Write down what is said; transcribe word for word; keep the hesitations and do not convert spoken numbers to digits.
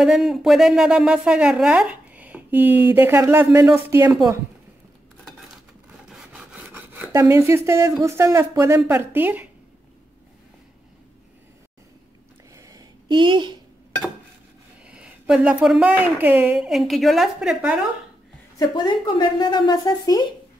Pueden, pueden nada más agarrar y dejarlas menos tiempo. También si ustedes gustan las pueden partir. Y pues la forma en que, en que yo las preparo, se pueden comer nada más así.